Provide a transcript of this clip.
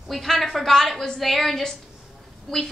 We kind of forgot it was there and just we